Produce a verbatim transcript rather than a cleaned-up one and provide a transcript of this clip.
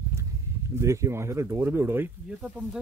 देखिए माशाल्लाह डोर भी उड़ गई। ये तो तुमसे।